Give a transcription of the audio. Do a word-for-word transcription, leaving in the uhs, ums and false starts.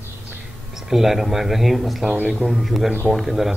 बिस्मिल्लाहिर्रहमानिर्रहीम, अस्सलाम वालेकुम। यूज़ एंड code के अंदर।